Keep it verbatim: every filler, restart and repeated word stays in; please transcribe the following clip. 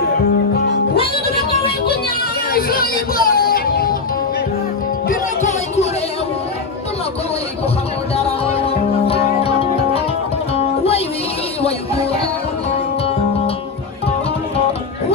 Way duma ko way ku ñaaw sooy boo, duma ko way ku réew, duma ko way ku xamul dara. Way wi way buur.